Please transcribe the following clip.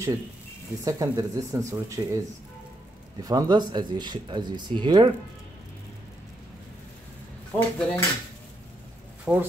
The second resistance, which is the fundus, as you see here. Put the ring 4.